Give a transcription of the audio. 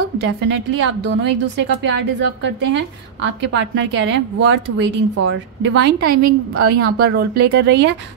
Definitely आप दोनों एक दूसरे का प्यार डिजर्व करते हैं। आपके पार्टनर कह रहे हैं worth waiting for. Divine timing यहाँ पर रोल प्ले कर रही है।